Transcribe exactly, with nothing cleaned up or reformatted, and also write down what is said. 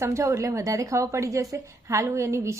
સમજાવું એટલે વધારે ખબર પડી જશે. હાલ હું એની.